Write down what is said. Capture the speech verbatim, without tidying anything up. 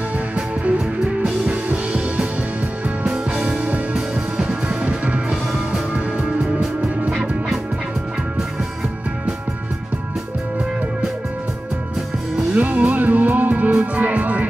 No one wants to.